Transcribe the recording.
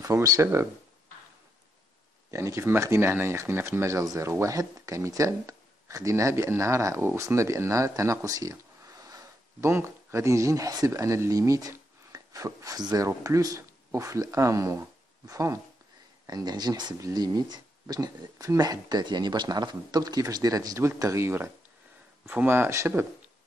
مفهوم الشباب؟ يعني كيف ما خدينا هنايا، خدينا في المجال 0 1 كمثال، خديناها بأنها راه وصلنا بأنها تناقصيه. Donc غادي نجي نحسب أنا ال limite في ال zéro plus وفي ال un moins، مفهوم؟ عندي نجي نحسب ال limite باش في المحدات، يعني باش نعرف بالضبط كيفاش داير هاد جدول التغيرات. مفهوم الشباب؟